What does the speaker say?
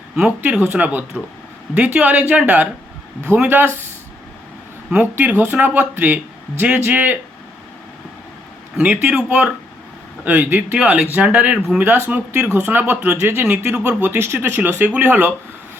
মুক্তির ঘোষণাপত্র। দ্বিতীয় আলেকজান্ডার ভূমিদাস মুক্তির ঘোষণাপত্রে যে যে নীতির উপর, এই দ্বিতীয় আলেকজান্ডারের ভূমিদাস মুক্তির ঘোষণাপত্র যে যে নীতির উপর প্রতিষ্ঠিত ছিল সেগুলি হলো: